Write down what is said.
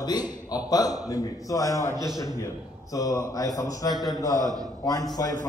The upper limit. So I have adjusted here. So I subtracted the 0.5 from.